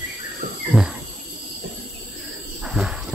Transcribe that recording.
Này.